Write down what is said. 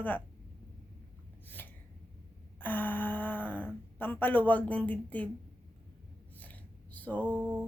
Pampaluwag ng dibdib. So,